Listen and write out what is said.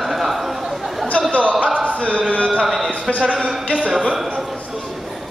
ちょっと熱くするためにスペシャルゲスト呼ぶ？